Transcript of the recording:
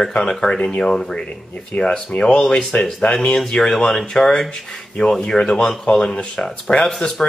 Arcana card in your own reading. If you ask me, always is. That means you're the one in charge, you're the one calling the shots. Perhaps this